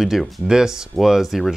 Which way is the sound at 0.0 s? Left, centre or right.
Centre.